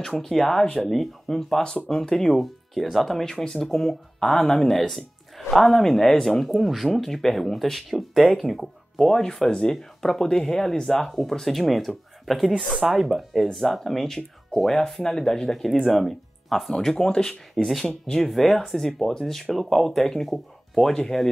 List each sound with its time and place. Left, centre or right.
0.0 s speech: centre
17.6 s speech: centre